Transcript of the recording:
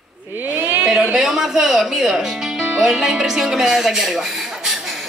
Sí. Pero os veo mazo de dormidos. O es la impresión que me da desde aquí arriba.